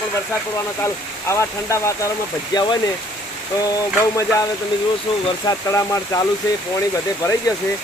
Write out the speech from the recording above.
પણ વરસાદ પડવાનો ચાલુ. આવા ઠંડા વાતાવરણમાં ભજીયા હોય ને તો બહુ મજા આવે. તમે જુઓ છો, વરસાદ તડામાર ચાલુ છે, પાણી બધે ભરાઈ જશે.